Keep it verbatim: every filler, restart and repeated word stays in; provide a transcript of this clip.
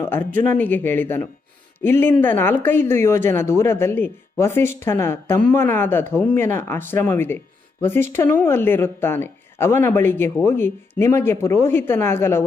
ಅರ್ಜುನನಿಗೆ ಹೇಳಿದನು. ಇಲ್ಲಿಂದ ನಾಲ್ಕೈದು ಯೋಜನ ದೂರದಲ್ಲಿ ವಸಿಷ್ಠನ ತಮ್ಮನಾದ ಧೌಮ್ಯನ ಆಶ್ರಮವಿದೆ. ವಸಿಷ್ಠನೂ ಅಲ್ಲಿರುತ್ತಾನೆ. ಅವನ ಬಳಿಗೆ ಹೋಗಿ ನಿಮಗೆ ಪುರೋಹಿತನಾಗಲು.